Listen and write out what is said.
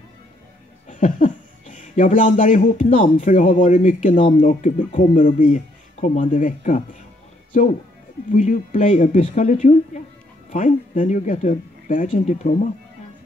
Jag blandar ihop namn för det har varit mycket namn och kommer att bli kommande vecka. So, will you play a Byskalle tune? Yeah. Fine, then you get a badge and diploma.